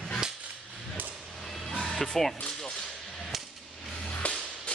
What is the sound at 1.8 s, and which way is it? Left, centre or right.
Speech, centre.